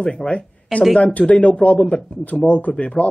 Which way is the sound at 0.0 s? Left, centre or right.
Left.